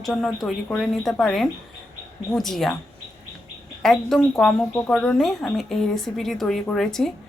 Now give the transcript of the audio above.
জন্য তৈরি করে নিতে পারেন গুজিয়া। একদম কম উপকরণে আমি এই রেসিপিটি তৈরি করেছি।